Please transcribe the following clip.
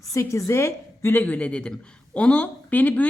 8'e güle güle dedim. Onu beni büyük